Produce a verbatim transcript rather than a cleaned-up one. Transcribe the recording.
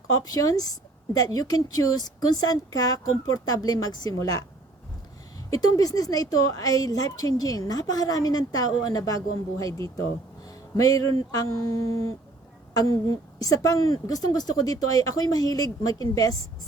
Options that you can choose kung saan ka komportable magsimula. Itong business na ito ay life-changing. Napakarami ng tao ang nabago ang buhay dito. Mayroon ang ang isa pang gustong-gusto ko dito ay ako'y mahilig mag-invest.